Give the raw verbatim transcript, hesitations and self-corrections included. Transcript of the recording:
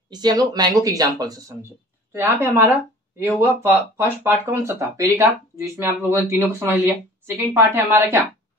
इसे हम लोग मैंगो के एग्जाम्पल से समझे। तो यहाँ पे हमारा ये हुआ फर्स्ट पार्ट कौन सा था, पेरिकार्प, जो इसमें आप लोगों ने तीनों को समझ लिया। सेकंड पार्ट है हमारा क्या,